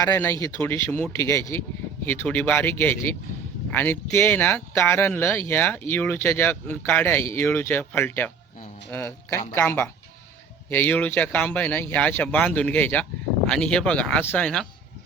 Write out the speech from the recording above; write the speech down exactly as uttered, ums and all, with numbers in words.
आहे ना, ही थोडीशी मोठी घ्यायची, ही थोडी बारीक घ्यायची आणि ते आहे ना तारांना ह्या येळूच्या ज्या काड्या आहे, येळूच्या फलट्या, अं, काय कांबा, ह्या येळूच्या कांबा आहे ना, ह्या अशा बांधून घ्यायच्या. आणि हे बघा, असं आहे ना.